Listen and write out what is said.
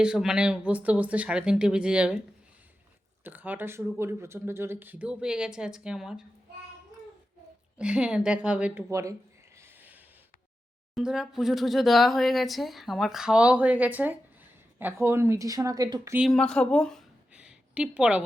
মানে বসতে বসতে 3:30 বেজে যাবে। তো খাওয়াটা শুরু করি, প্রচণ্ড জোরে খিদেও পেয়ে গেছে আজকে আমার। দেখা হবে একটু পরে। বন্ধুরা, পুজো টুজো দেওয়া হয়ে গেছে, আমার খাওয়াও হয়ে গেছে। এখন মিঠি সোনাকে একটু ক্রিম মাখাবো, টিপ পরাবো।